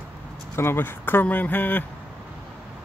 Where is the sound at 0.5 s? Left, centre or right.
Left.